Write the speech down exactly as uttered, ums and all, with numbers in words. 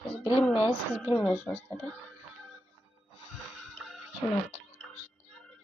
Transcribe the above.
Bilinmeyen, siz bilmiyorsunuz tabi. Kim yaptı?